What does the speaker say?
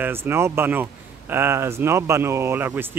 Snobbano la questione.